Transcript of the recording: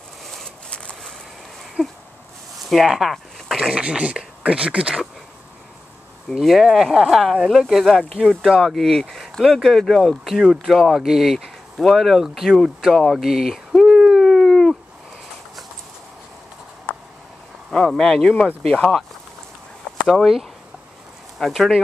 Yeah. Yeah, look at that cute doggy. Look at that cute doggy. What a cute doggy. Woo! Oh man, you must be hot. Zoe, I'm turning